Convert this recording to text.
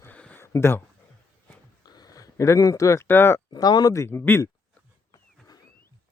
দেখো, এটা কিন্তু একটা তাওয়া নদী বিল।